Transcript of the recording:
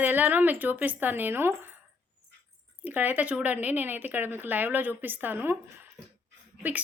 ఎలానో మీకు చూపిస్తాను నేను. ఇక్కడైతే చూడండి, నేనైతే ఇక్కడ మీకు లైవ్లో చూపిస్తాను. పిక్స్.